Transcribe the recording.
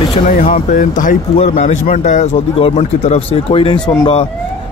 है यहाँ पे इंतहाई पुअर मैनेजमेंट है सऊदी गवर्नमेंट की तरफ से, कोई नहीं सुन रहा।